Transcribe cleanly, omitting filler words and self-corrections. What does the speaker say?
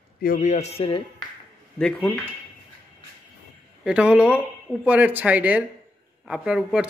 প্রিয় ভিউয়ার্সের দেখুন, এটা হলো উপরের সাইডের, আপনার উপর।